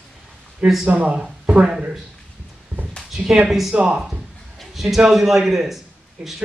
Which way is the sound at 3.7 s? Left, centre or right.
Right.